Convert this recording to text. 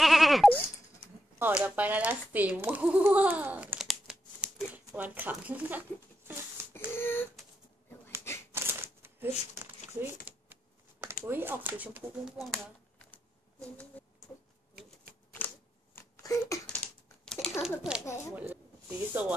ห่อต่อไปนะจ๊ะสีม่วง วันขำ เฮ้ย เฮ้ย เฮ้ยออกสีชมพูม่วงๆนะ เปิดแล้ว หมดสีสวย